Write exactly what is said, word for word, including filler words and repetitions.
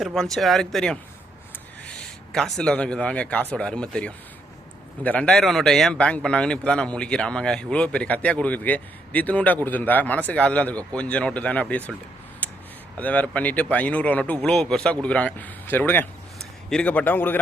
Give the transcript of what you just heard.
பஞ்சு யாருக்கு தெரியும்? காசு இல்லாதவங்க தாங்க காசோட அருமை தெரியும். இந்த ரெண்டாயிரம் ரூபா நோட்டை ஏன் பேங்க் பண்ணாங்கன்னு இப்போ தான் நான் முழிக்கிறேன். ஆமாங்க, இவ்வளோ பெரிய கத்தையாக கொடுக்குறதுக்கு தித்துனூண்டாக கொடுத்துருந்தா மனசுக்கு அதெல்லாம் இருக்கும், கொஞ்சம் நோட்டு தானே அப்படின்னு சொல்லிட்டு அதை வேறு பண்ணிவிட்டு இப்போ ஐநூறுரூவா நோட்டு இவ்வளோ பெருசாக கொடுக்குறாங்க. சரி விடுங்க, இருக்கப்பட்டவன் கொடுக்குறான்.